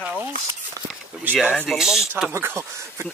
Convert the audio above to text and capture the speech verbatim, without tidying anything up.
Towels that we stole from a Yeah, these long time ago.